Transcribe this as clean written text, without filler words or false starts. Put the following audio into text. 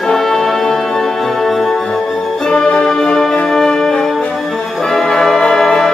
(no speech)